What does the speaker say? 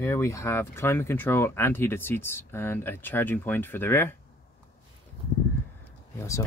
Here we have climate control and heated seats and a charging point for the rear. We also